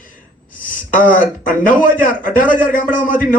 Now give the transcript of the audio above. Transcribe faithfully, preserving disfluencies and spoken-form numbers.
નવ હજાર અઢાર હજાર ગામડાઓમાંથી.